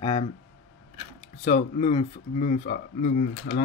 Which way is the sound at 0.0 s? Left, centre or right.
Centre.